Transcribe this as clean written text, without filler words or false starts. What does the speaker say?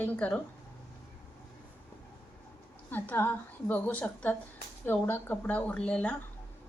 करू. आता बघू शकतात, एवढा कपडा उरलेला.